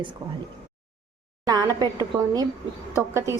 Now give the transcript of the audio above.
చేసుకోవాలి. నానపెట్టుకొని తొక్క.